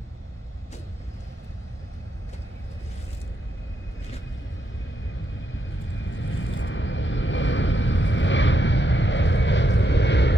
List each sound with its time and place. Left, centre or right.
6.0 s vehicle: left